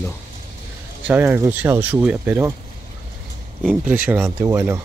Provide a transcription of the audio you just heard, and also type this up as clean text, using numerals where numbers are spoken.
Ya habían anunciado lluvia, pero impresionante. Bueno.